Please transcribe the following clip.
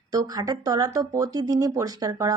তো খাটের তলা তো প্রতিদিনই পরিষ্কার করা।